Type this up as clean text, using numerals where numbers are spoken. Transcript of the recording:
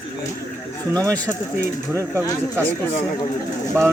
সুনামের সাথে তিনি ভোরের কাগজে কাজ করছেন বা।